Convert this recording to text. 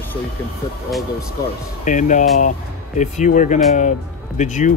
So you can fit all those cars. And if you were gonna, did you